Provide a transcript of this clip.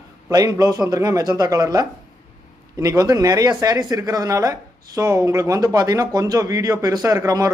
Plain blouse வந்துருங்க magenta கலரில். இன்றைக்கி வந்து நிறைய சாரீஸ் இருக்கிறதுனால ஸோ உங்களுக்கு வந்து பார்த்தீங்கன்னா கொஞ்சம் வீடியோ பெருசாக இருக்கிற மாதிரி.